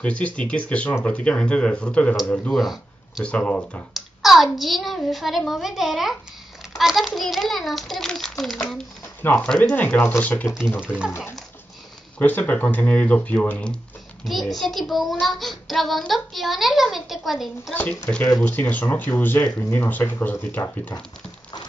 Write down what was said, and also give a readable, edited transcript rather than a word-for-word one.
Questi Stikeez che sono praticamente della frutta e della verdura questa volta. Oggi noi vi faremo vedere ad aprire le nostre bustine. No, fai vedere anche l'altro sacchettino prima. Ok. Questo è per contenere i doppioni. Se tipo uno trova un doppione lo mette qua dentro. Sì, perché le bustine sono chiuse e quindi non sai che cosa ti capita.